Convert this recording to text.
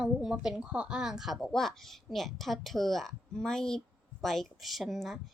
วุกมาเป็นข้ออ้างค่ะ บอกว่าเนี่ยถ้าเธอไม่ไปกับฉันนะ